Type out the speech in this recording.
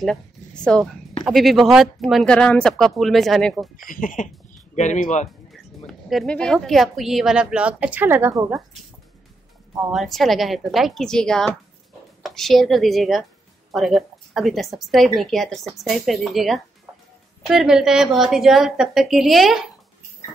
मतलब सो अभी भी बहुत मन कर रहा है हम सबका पूल में जाने को। गर्मी बहुत है ना, इसलिए। गर्मी भी। होप कि आपको ये वाला ब्लॉग अच्छा लगा होगा, और अच्छा लगा है तो लाइक कीजिएगा, शेयर कर दीजिएगा, और अगर अभी तक सब्सक्राइब नहीं किया तो सब्सक्राइब कर दीजिएगा। फिर मिलते हैं बहुत ही जल्द, तब तक के लिए।